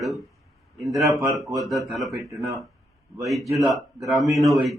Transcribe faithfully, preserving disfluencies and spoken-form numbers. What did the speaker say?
Indira park వద్ద తలపెట్టిన వైద్యుల గ్రామీణ వైద్య.